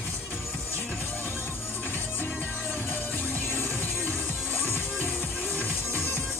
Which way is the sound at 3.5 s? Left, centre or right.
Left.